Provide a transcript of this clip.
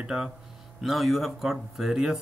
Now you have got various